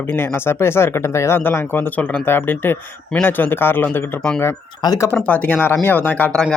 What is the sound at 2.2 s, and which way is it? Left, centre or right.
Speech, left.